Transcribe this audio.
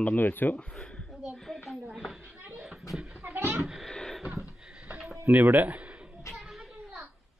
കൊണ്ടുവന്ന് വെച്ചു. ഇനി ഇവിടെ.